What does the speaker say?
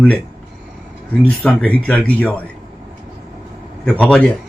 শুনলেন হিন্দুস্তানকে হিটলার কি জয়, এটা ভাবা যায়?